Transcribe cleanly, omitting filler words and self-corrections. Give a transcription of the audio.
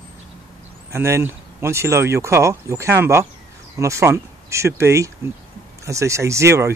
And then once you lower your car, your camber on the front should be, as they say, zero.